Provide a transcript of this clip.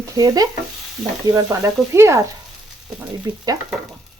খেয়ে দে, বাকি এবার বাঁধাকপি আর তোমার ওই বিটটা করবো।